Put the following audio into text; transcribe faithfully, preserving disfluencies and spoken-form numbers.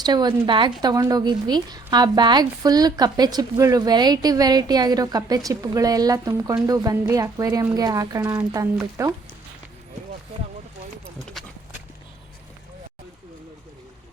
ಒಂದು ಬ್ಯಾಗ್ ತೊಗೊಂಡೋಗಿದ್ವಿ. ಆ bag full ಕಪ್ಪೆ ಚಿಪ್ಪುಗಳು, ವೆರೈಟಿ ವೆರೈಟಿ ಆಗಿರೋ ಕಪ್ಪೆ ಚಿಪ್ಪುಗಳೆಲ್ಲ ತುಂಬಿಕೊಂಡು ಬಂದ್ವಿ, ಅಕ್ವೇರಿಯಮ್ಗೆ ಹಾಕೋಣ ಅಂತ ಅಂದ್ಬಿಟ್ಟು.